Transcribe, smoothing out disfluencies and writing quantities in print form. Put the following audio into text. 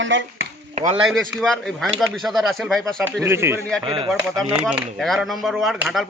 Mondal, wild life rescuer, এই ভয়ঙ্কর বিষধর রাসেল ভাইপার সাপটি রেস্কিউ করে নিয়ে আসছে। এটা গড় প্রতাপনগর 11 নম্বর ওয়ার্ড, ঘাটাল।